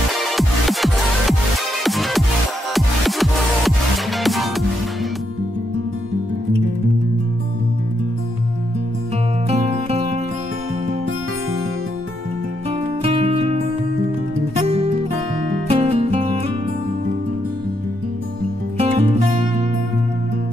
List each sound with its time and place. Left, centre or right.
0.1 s music: centre
9.5 s music: right
13.0 s music: right
18.8 s music: right